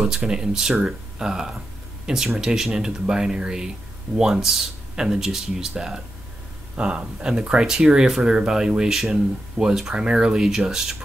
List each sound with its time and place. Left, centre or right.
0.0 s speech: centre
6.8 s speech: right